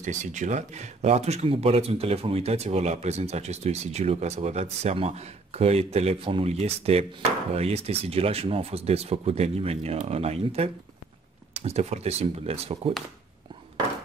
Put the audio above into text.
Sigilat. Atunci când cumpărați un telefon, uitați-vă la prezența acestui sigiliu ca să vă dați seama că telefonul este sigilat și nu a fost desfăcut de nimeni înainte. Este foarte simplu de desfăcut.